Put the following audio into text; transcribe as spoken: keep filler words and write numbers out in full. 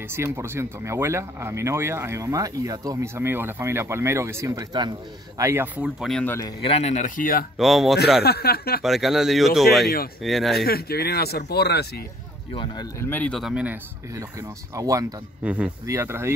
cien por ciento a mi abuela, a mi novia, a mi mamá y a todos mis amigos, la familia Palmero, que siempre están ahí a full poniéndole gran energía. Lo vamos a mostrar para el canal de YouTube ahí. Bien ahí. Que vienen a hacer porras y, y bueno, el, el mérito también es, es de los que nos aguantan uh-huh. día tras día.